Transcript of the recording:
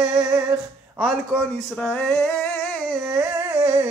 על כל ישראל.